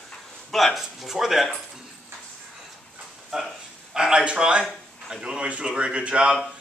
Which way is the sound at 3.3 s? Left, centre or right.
Centre.